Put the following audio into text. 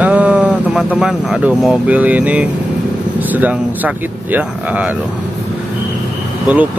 Teman-teman, aduh, mobil ini sedang sakit ya. Aduh, perlu.